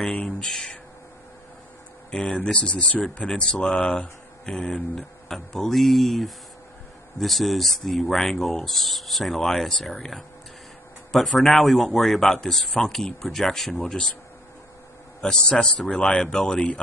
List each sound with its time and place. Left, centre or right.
0.3 s speech: centre
2.0 s speech: centre
2.3 s speech: left; by 14.0 s centre
15.2 s speech: centre